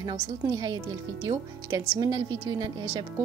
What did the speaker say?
هنا وصلت النهاية ديال الفيديو، كنتمنى الفيديو ينال إعجابكم.